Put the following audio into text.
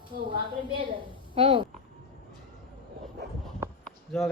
આપણે બે. હો. જો.